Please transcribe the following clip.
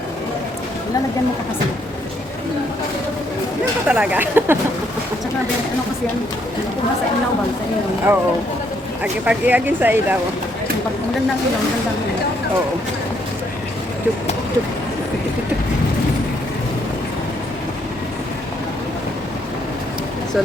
Ilalagyan mo pa kasi. Yan pa talaga. Tsaka, ano kasi yan, nakuha sa ilaw ba? Sa ilaw. Oo. Agi pag-iagin sa ilaw. Pag magandang ilaw, magandang ilaw. Oo. Chup, chup, chup, chup, chup. So,